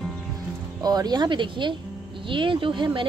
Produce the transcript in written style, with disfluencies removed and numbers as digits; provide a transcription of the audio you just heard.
और यहाँ पे देखिए ये जो है मैंने